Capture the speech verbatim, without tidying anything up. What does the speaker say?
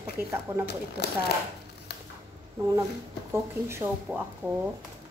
Pakita ko na po ito sa nung nag-cooking show po ako.